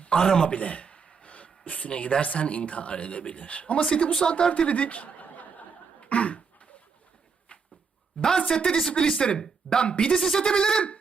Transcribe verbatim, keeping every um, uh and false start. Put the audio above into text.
Arama bile. Üstüne gidersen intihar edebilir. Ama seti bu saatte erteledik. Ben sette disiplin isterim. Ben bir dizi seti bilirim.